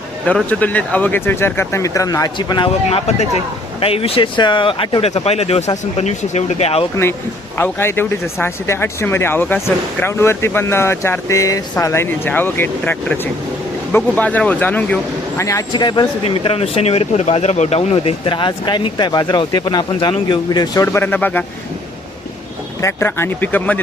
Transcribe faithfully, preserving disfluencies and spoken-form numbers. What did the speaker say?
दररोजच्या तुलनेत आवकेचा विचार करता मित्रांनो, आजची पण आवक मापतच आहे. काही विशेष अं, आठवड्याचा पहिला दिवस असून पण विशेष एवढी काही आवक नाही. आवक आहे तेवढीच आहे, सहाशे ते आठशेमध्ये आवक असेल. ग्राउंडवरती पण अं, चार ते सहा लाईनीची आवक आहे ट्रॅक्टरची. बघू, बाजारभाव जाणून घेऊ. आणि आजची काय परिस्थिती मित्रांनो, शनिवारी थोडे बाजारभाव डाऊन होते, तर आज काय निघताय बाजारभाव ते पण आपण जाणून घेऊ. व्हिडिओ शेवटपर्यंत बघा. ट्रॅक्टर आणि पिकअपमध्ये.